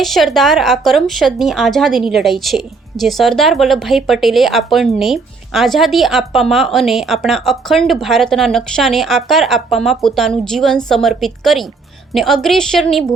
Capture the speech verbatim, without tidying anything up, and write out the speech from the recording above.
સરદાર આ કરમસદની આઝાદીની લડાઈ છે, જે સરદાર વલ્લભભાઈ પટેલે આપણને આઝાદી આપવામાં અને આપણા અખંડ ભારતના નકશાને આકાર આપવામાં પોતાનું જીવન સમર્પિત કરી ને અગ્રેસરની.